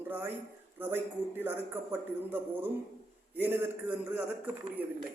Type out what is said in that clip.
ஒன்றாய் ரவைக்கூட்டில் அறுக்கப்பட்டிருந்த போதும் ஏனெதற்கு என்று அதற்கு புரியவில்லை.